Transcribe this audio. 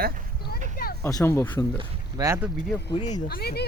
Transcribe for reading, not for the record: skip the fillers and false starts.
অসম্ভব সুন্দর। ভাইয়া তো ভিডিও করেই যাচ্ছে।